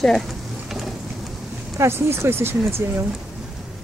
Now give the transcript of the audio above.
Patrz, nisko jesteśmy nad ziemią.